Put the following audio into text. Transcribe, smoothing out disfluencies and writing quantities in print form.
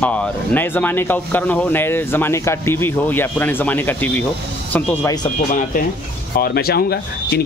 और नए ज़माने का उपकरण हो, नए ज़माने का टीवी हो या पुराने ज़माने का टीवी हो, संतोष भाई सबको बनाते हैं। और मैं चाहूँगा कि।